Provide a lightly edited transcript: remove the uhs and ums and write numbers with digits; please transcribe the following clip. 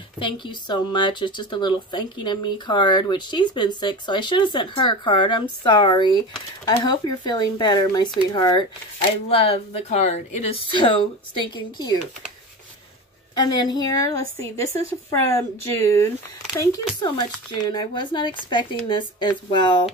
Thank you so much. It's just a little thanking of me card, which she's been sick, so I should have sent her a card. I'm sorry. I hope you're feeling better, my sweetheart. I love the card. It is so stinking cute. And then here, let's see, this is from June. Thank you so much, June. I was not expecting this as well.